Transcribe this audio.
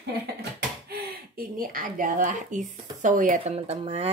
Ini adalah ISO ya teman-teman.